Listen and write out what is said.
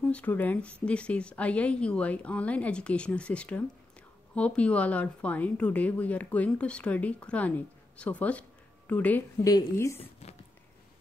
Students, this is IIUI online educational system. Hope you all are fine. Today we are going to study Quranic. So first, today day is